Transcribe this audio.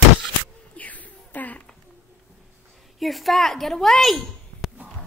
You're fat. You're fat. Get away!